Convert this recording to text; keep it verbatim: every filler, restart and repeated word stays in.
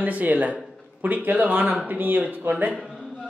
என்ன செய்யல, பிடிக்கல, வானாம்ட்டு நீயே வச்சுக்கொண்ட.